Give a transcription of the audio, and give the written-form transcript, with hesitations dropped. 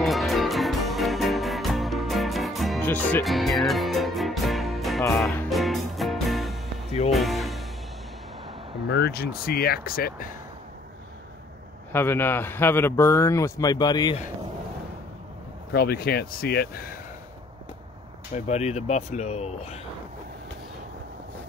Just sitting here, the old emergency exit, having a burn with my buddy. Probably can't see it. My buddy the buffalo.